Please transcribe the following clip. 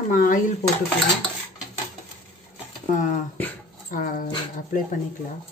நம்ம ஆயில் போட்டுக்கலாம், அப்ளை பண்ணிக்கலாம்.